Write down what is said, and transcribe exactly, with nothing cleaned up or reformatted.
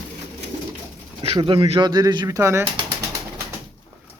Şurada mücadeleci bir tane.